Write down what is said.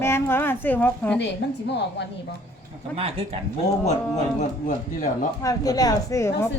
แม่นว่ามันซื้อ66 นั่นเด้มันสิมาออกวันนี้บ่ มันก็มาคือกัน โอ้งวดที่แล้วเนาะ งวดที่แล้วซื้อ